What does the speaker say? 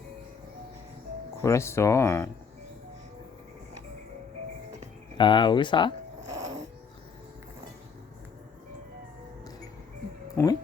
그랬어. 아, 의사? 응?